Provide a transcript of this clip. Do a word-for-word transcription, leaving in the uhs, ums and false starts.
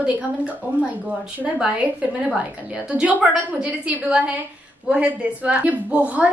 देखा, मैंने कहा oh my god, should I buy it? फिर मैंने बाय कर लिया। तो जो प्रोडक्ट मुझे रिसीव्ड हुआ है वो है this one. ये बहुत।